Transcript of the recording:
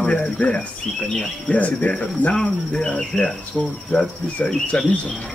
They are there. You can, yeah, you can see the effects. Now they are there. So that is it's a reason.